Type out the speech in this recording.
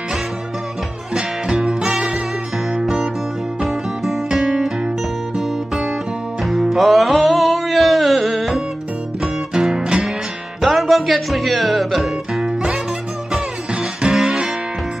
Oh, yeah. Don't gonna catch me here, babe.